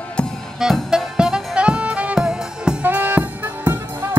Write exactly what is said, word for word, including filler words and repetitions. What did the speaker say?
(no speech)